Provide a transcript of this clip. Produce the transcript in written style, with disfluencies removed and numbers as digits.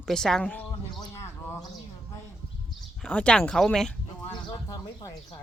ไปสั่ง โอ้มันเห็นว่ายากหรอกคันนี้มันไฟ เอาจ้างเขาไหม ที่เขาทำไม้ไผ่ขาย